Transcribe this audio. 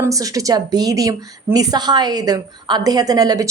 സൃഷ്ടിച്ച ഭീതിയും നിസ്സഹായതയും അദ്ദേഹത്തിന് ലഭിച്ച.